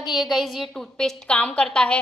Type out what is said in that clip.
ये गाइज ये टूथपेस्ट काम करता है।